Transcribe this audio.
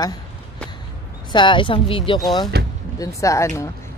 Sa isang video ko dun sa ano.